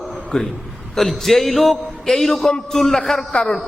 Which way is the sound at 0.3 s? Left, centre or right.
Centre.